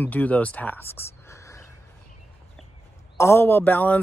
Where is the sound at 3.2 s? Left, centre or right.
Left.